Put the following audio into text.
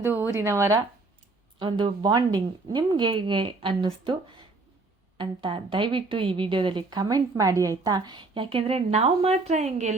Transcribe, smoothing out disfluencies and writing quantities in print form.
ಊರಿನವರ ಒಂದು ಬಾಂಡಿಂಗ್ ನಿಮಗೆ ಹೇಗೆ ಅನ್ನಿಸ್ತು ಅಂತ ದಯವಿಟ್ಟು ಈ ವಿಡಿಯೋದಲ್ಲಿ ಕಮೆಂಟ್ ಮಾಡಿ, ಆಯಿತಾ? ಯಾಕೆಂದರೆ ನಾವು ಮಾತ್ರ ಹೆಂಗೆ.